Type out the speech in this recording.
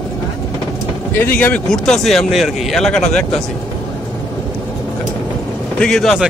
এদিকে আমি ঘুরতাছি এমনি আর কি, এলাকাটা দেখতাছি। ঠিকই তো আছে।